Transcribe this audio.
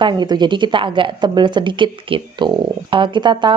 gitu. Jadi kita agak tebel sedikit gitu. Kita tahu.